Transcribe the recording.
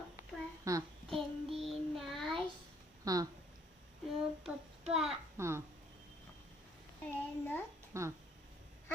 ಹಾಂ. Candy nice. ಹಾಂ. No papa. ಹಾಂ. Not. ಹಾಂ.